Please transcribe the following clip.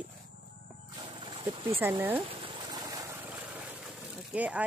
Tepi sana. Okey,